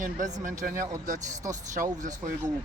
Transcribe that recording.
Bez zmęczenia oddać 100 strzałów ze swojego łuku.